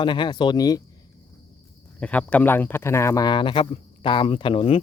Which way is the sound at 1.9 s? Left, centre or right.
Centre.